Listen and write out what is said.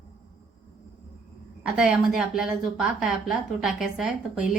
आता यामध्ये आपल्याला जो पाक आहे आपला तो टाकायचा आहे. तर पहिले